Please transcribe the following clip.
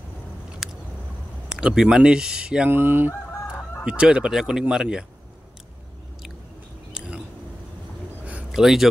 Lebih manis yang hijau daripada yang kuning kemarin ya. Kalau hijau.